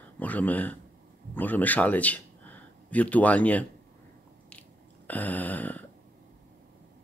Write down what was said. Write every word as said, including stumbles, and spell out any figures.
Możemy, możemy szaleć wirtualnie. E,